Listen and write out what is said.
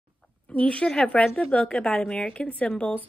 You should have read the book about American symbols.